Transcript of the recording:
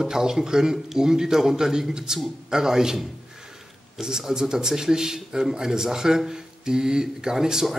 Tauchen können, um die darunterliegende zu erreichen. Das ist also tatsächlich eine Sache, die gar nicht so